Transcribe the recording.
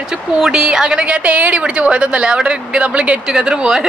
കൂടി അങ്ങനെ ഞാൻ തേടി പിടിച്ച് പോയതൊന്നുമല്ല, അവിടെ നമ്മൾ ഗെറ്റ് ടുഗദർ പോകാൻ.